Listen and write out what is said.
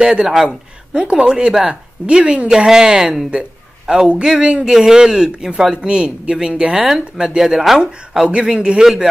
يد العون. ممكن أقول إيه بقى؟ Giving hand أو giving help، ينفع الاثنين. Giving hand مد يد العون، أو giving help.